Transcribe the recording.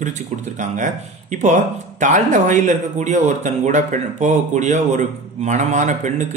பிரித்து கொடுத்துருக்காங்க. இப்போ தாழ்ந்த வகையில் இருக்கக்கூடிய ஒருத்தன் கூட போகக்கூடிய ஒரு மணமான பெண்ணுக்கு.